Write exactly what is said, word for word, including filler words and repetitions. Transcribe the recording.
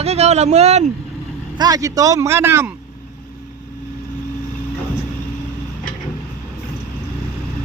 คือเก่าละหมื่น ค่าขี้ต้มค่าน้ำ